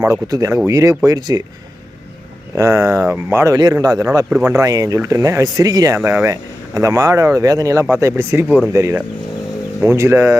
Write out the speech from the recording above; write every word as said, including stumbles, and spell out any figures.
மாடை குத்துது. எனக்கு உயிரே போயிடுச்சு. மாடை வெளியே இருக்குண்டா, அது என்னடா இப்படி பண்ணுறாங்கன்னு சொல்லிட்டு இருந்தேன். அவன் சிரிக்கிறான். அந்த அவன் அந்த மாடோட வேதனையெல்லாம் பார்த்தா எப்படி சிரிப்பு வரும்னு தெரியல. மூஞ்சியில்.